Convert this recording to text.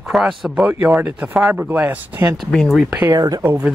Across the boatyard at the fiberglass tent being repaired over